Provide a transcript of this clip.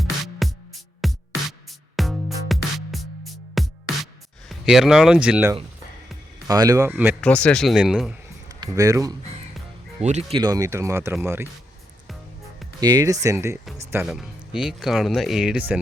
എറണാകുളം ജില്ല ആലുവ മെട്രോ സ്റ്റേഷനിൽ നിന്ന് വെറും 1 കിലോമീറ്റർ മാത്രം മാറി 7 സെൻറ്റ് സ്ഥലം. ഈ കാണുന്ന 7 സെൻറ്റ്.